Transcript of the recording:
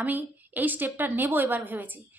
আমি এই স্টেপটা নেবো এবার ভেবেছি।